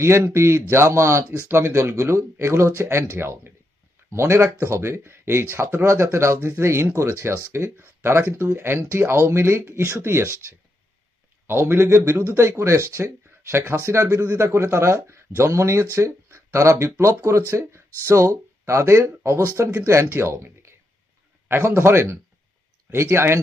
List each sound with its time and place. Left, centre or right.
0.0 s speech: right
11.4 s speech: right